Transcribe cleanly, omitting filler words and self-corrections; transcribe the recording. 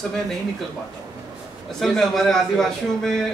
समय नहीं निकल पाता। असल में हमारे आदिवासियों में।